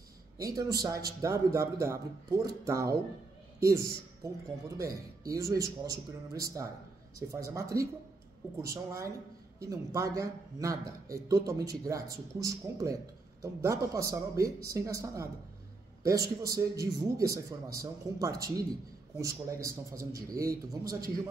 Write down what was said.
Entra no site www.portaleso.com.br. ESO é Escola Superior Universitária. Você faz a matrícula, o curso é online e não paga nada. É totalmente grátis, o curso completo. Então dá para passar na OAB sem gastar nada. Peço que você divulgue essa informação, compartilhe com os colegas que estão fazendo direito. Vamos atingir uma